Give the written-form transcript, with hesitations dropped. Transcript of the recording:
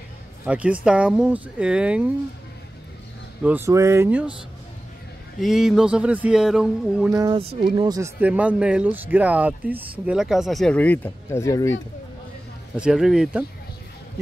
Aquí estamos en Los Sueños y nos ofrecieron unos masmelos gratis de la casa hacia arribita, hacia arribita, hacia arribita.